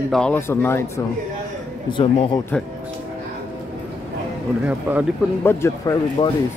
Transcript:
Dollars a night, so it's a more hotel. So they have a different budget for everybody.